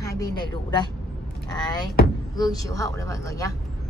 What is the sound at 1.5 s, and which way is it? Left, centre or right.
Speech, centre.